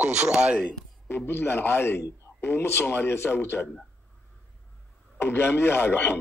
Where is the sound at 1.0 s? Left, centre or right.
Left.